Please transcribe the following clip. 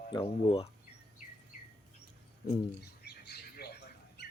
หนองบัว